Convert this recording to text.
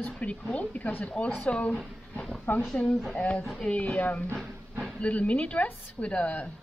It's pretty cool because it also functions as a little mini dress with a